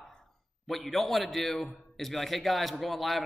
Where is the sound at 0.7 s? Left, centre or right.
Centre.